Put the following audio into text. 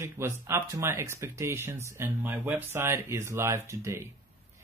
Was up to my expectations and my website is live today.